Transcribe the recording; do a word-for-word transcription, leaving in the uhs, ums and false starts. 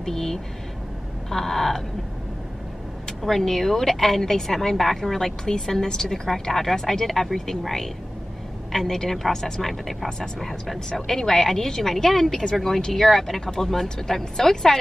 Be um, renewed, and they sent mine back and were like, please send this to the correct address. I did everything right, and they didn't process mine, but they processed my husband. So anyway, I need to do mine again because we're going to Europe in a couple of months, which I'm so excited.